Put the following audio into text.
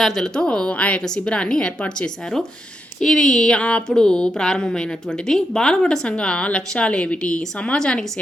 విద్యార్థులతో ఆ యొక్క శిబిరాన్ని ఏర్పాటు చేశారు. ఇది అప్పుడు ప్రారంభమైనటువంటిది. బాలభట సంఘ లక్ష్యాలు ఏమిటి? సమాజానికి.